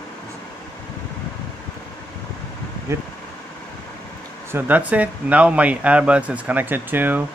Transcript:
So that's it. Now my earbuds is connected to